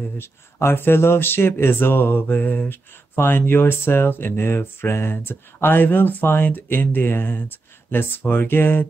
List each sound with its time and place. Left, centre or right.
0.2 s speech: left